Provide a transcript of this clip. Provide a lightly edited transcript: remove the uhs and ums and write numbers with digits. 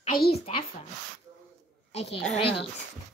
I used that phone. Okay, Freddy's.